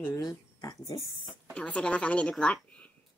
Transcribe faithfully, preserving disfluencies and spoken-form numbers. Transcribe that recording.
virgule cinq par dix. On va simplement fermer les deux couverts.